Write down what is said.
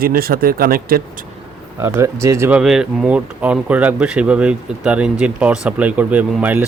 ইঞ্জিনের সাথে কানেক্টেড। আর যে যেভাবে মোড অন করে রাখবে সেইভাবেই তার engine power supply করবে এবং মাইলেজ।